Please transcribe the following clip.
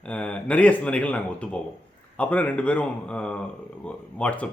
நிறைய சிந்தனைகள் நாங்கள் ஒத்து போவோம். அப்புறம் ரெண்டு பேரும் வாட்ஸ்அப்.